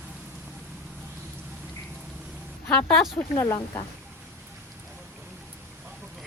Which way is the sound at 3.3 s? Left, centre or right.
Left.